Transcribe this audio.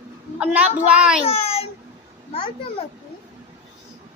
I'm not blind. My turn, Monkey.